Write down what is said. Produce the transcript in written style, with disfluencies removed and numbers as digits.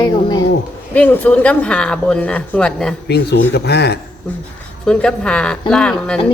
ก็แม่ วิ่ง0กับ5บนนะงวดเนี่ย วิ่ง0กับ5 0กับ5ล่างนั่น